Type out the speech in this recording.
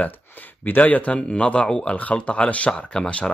بداية نضع الخلطة على الشعر كما.